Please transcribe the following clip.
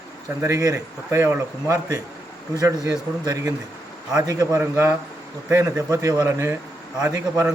చంద్రగిరి ఉత్తయ్య వాళ్ళ కుమార్తె సూసైడ్ చేసుకోవడం జరిగింది. ఆర్థిక పరంగా ఉత్తయ్యను దెబ్బతీయాలని, ఆర్థిక పరంగా.